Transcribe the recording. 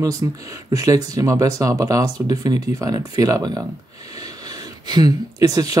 Müssen. Du schlägst dich immer besser, aber da hast du definitiv einen Fehler begangen. Ist jetzt